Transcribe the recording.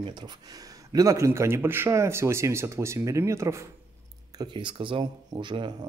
Длина клинка небольшая, всего 78 мм. Как я и сказал уже.